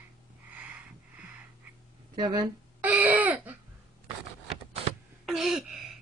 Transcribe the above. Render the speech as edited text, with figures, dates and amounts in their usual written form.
Kevin?